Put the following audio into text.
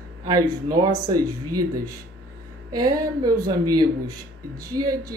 as nossas vidas. É, meus amigos, dia de